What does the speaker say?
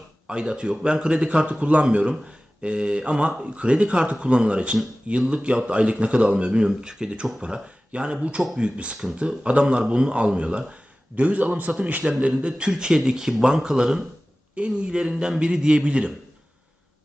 Aidatı yok. Ben kredi kartı kullanmıyorum. Ama kredi kartı kullananlar için yıllık yahut da aylık ne kadar almıyor bilmiyorum. Türkiye'de çok para. Yani bu çok büyük bir sıkıntı. Adamlar bunu almıyorlar. Döviz alım satım işlemlerinde Türkiye'deki bankaların en iyilerinden biri diyebilirim.